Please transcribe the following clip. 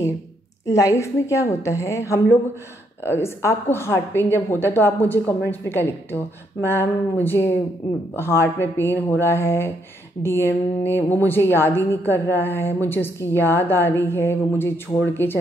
Life में क्या होता है, हम लोग आपको हार्ट पेन जब होता है तो आप मुझे कमेंट्स में क्या लिखते हो, मैम मुझे हार्ट में पेन हो रहा है, डीएम ने वो मुझे याद ही नहीं कर रहा है, मुझे उसकी याद आ रही है, वो मुझे छोड़ के।